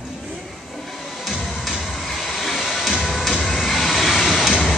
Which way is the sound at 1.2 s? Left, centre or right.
Centre.